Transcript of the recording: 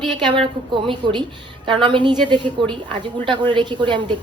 Camera খুব কমই করি, কারণ আমি নিজে দেখে করি, আজ উল্টা করে রেখে করি আমি দেখতে।